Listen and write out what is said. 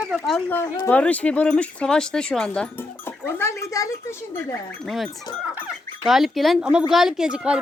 Bak Allah'ım. Barış ve Barış savaşta şu anda. Onlar liderlik peşindeler. Evet. Galip gelen ama bu galip gelecek galiba.